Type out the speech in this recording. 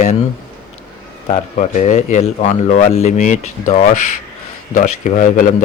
তারপরে L1 lower limit 10, 10 কীভাবে পেলাম?